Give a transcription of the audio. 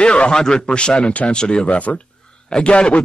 100% intensity of effort. Again, it would